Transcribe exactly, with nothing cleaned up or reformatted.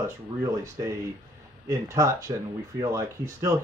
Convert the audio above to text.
Us really stay in touch, and we feel like he's still